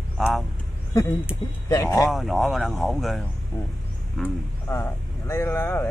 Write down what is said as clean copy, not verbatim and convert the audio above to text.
À, nhỏ nhỏ mà đang hổn ghê không? Ừ. À, lấy lá.